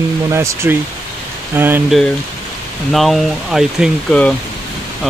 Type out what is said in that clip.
Monastery, and now I think.